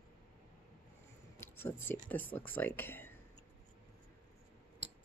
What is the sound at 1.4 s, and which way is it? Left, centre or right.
Speech, centre.